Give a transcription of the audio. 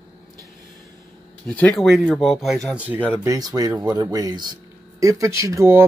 You take a weight of your ball python, so you got a base weight of what it weighs. If it should go